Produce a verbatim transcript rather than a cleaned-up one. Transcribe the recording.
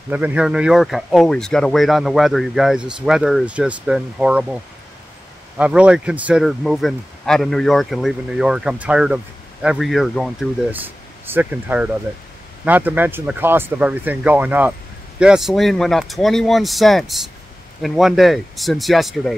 Living here in New York, I always gotta wait on the weather, you guys. This weather has just been horrible. I've really considered moving out of New York and leaving New York. I'm tired of every year going through this. Sick and tired of it. Not to mention the cost of everything going up. Gasoline went up twenty-one cents in one day since yesterday.